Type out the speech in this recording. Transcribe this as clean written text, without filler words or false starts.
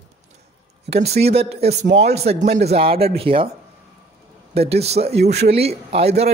You can see that a small segment is added here. That is usually either a